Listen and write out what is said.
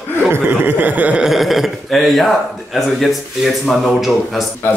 Ja, also jetzt mal no joke.